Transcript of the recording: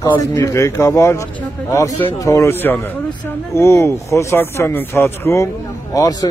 Կազմի ղեկավար Արսեն Թորոսյանը ու խոսակցության ընթացքում Արսեն։